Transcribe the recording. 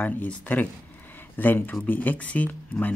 Is 3. Then it will be x minus.